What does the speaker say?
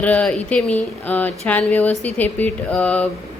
तर इथे मी छान व्यवस्थित हे पीठ.